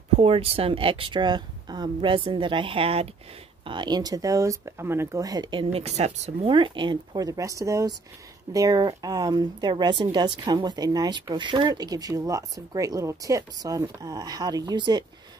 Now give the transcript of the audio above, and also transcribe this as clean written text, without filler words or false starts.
Poured some extra resin that I had into those, but I'm going to go ahead and mix up some more and pour the rest of those. Their resin does come with a nice brochure that gives you lots of great little tips on how to use it.